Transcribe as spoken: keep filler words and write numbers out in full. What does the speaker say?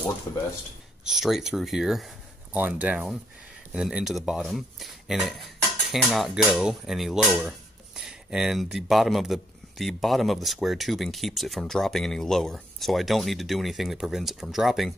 Work the best. Straight through here, on down, and then into the bottom, and it cannot go any lower. And the bottom of the the bottom of the square tubing keeps it from dropping any lower. So I don't need to do anything that prevents it from dropping.